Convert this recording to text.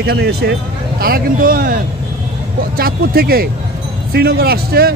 এখানে এসে তারা কিন্তু চাঁদপুর থেকে শ্রীনগর আসছে।